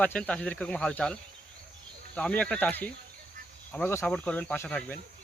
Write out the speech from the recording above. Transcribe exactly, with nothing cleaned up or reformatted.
পাচ্ছেন চাষিদের কীরকম হালচাল। তো আমি একটা চাষি, আমাকেও সাপোর্ট করবেন, পাশে থাকবেন।